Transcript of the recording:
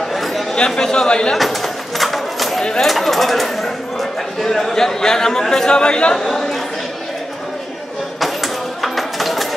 ¿Ya empezó a bailar? ¿El resto? ¿Ya empezó a bailar?